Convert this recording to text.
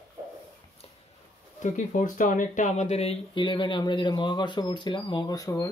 তো কি ফোর্সটা অনেকটা আমাদের এই 11-এ আমরা যেটা মহাকর্ষ পড়ছিলাম, মহাকর্ষ বল।